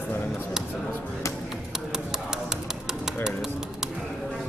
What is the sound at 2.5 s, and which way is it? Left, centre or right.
Music, centre.